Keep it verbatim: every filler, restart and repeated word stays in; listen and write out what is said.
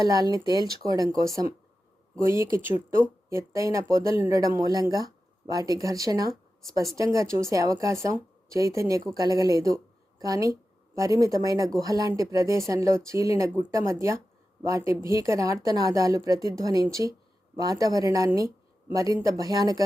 లాల్ని తేల్చుకోవడం కోసం. గొయ్యికి చుట్టూ ఎత్తైన పొదలుండడం మూలంగా వాటి ఘర్షణ స్పష్టంగా చూసే అవకాశం చైతన్యకు కలగలేదు. కానీ పరిమితమైన గుహలాంటి ప్రదేశంలో చీలిన గుట్ట మధ్య వాటి భీకరార్తనాదాలు ప్రతిధ్వనించి వాతావరణాన్ని మరింత భయానకంగా.